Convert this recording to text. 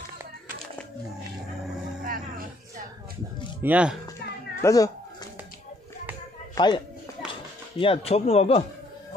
यहाँ दाजु यहाँ छोप्नु भएको।